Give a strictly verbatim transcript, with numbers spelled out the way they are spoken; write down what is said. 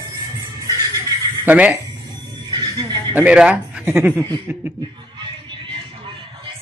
Lami? Lami ra?